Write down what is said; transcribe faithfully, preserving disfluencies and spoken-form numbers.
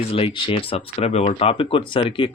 Like, share, subscribe. ఇవాళ topic వచ్చేసరికి.